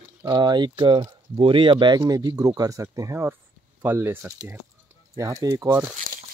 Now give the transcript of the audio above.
एक बोरे या बैग में भी ग्रो कर सकते हैं और फल ले सकते हैं। यहाँ पे एक और।